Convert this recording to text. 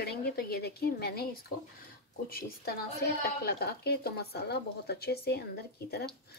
करेंगे। तो ये देखिए मैंने इसको कुछ इस तरह से टक लगा के तो मसाला बहुत अच्छे से अंदर की तरफ।